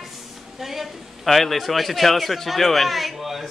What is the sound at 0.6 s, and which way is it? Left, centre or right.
A man's voice, centre.